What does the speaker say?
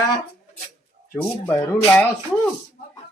જેવું બૈરું લાયો છું.